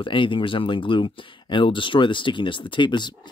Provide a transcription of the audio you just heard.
With anything resembling glue, and it'll destroy the stickiness. The tape is